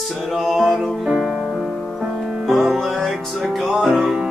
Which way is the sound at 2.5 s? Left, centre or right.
Centre.